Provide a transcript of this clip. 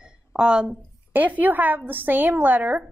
If you have the same letter